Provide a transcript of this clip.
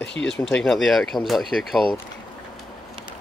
The heat has been taken out of the air, it comes out here cold.